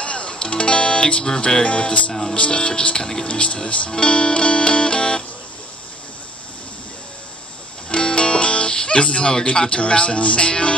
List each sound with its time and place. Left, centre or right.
0.0 s music: left
2.3 s speech: left
3.0 s speech: centre
3.3 s speech: left
4.0 s music: left
7.9 s speech: left